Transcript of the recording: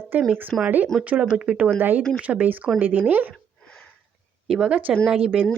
ಮತ್ತೆ ಮಿಕ್ಸ್ ಮಾಡಿ ಮುಚ್ಚಳ ಮುಚ್ಚಿಬಿಟ್ಟು ಒಂದು 5 ನಿಮಿಷ ಬೇಯಿಸ್ಕೊಂಡಿದ್ದೀನಿ. ಇವಾಗ ಚೆನ್ನಾಗಿ ಬೆಂದಿದೆ.